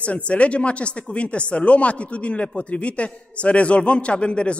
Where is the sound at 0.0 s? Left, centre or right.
Left.